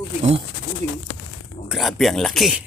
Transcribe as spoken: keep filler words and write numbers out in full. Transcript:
Oh. Grabe ang laki.